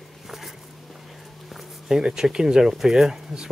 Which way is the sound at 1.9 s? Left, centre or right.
Right.